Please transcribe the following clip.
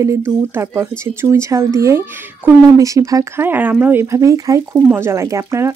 দুধ, তারপর হচ্ছে চুই ঝাল দিয়েই খুলনা বেশিরভাগ খায়, আর আমরাও এভাবেই খাই, খুব মজা লাগে। আপনারা